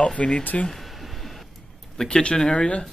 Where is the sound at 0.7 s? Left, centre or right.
Centre.